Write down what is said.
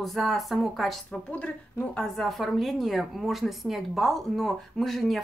За само качество пудры, ну а за оформление можно снять балл, но мы же не